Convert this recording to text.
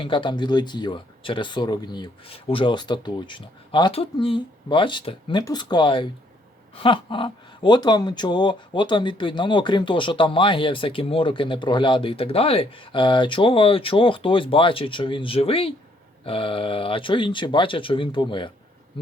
Там відлетіла через 40 днів, уже остаточно. А тут ні, бачите, не пускають. Ха-ха. От вам чого, от вам відповідь. Ну, окрім того, що там магія, всякі мороки, непрогляди і так далі. Чого хтось бачить, що він живий, а чого інші бачать, що він помер.